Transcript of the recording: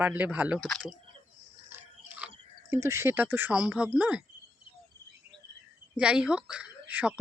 পারলে ভালো হতো, কিন্তু সেটা তো সম্ভব নয়। যাই হোক, সকল।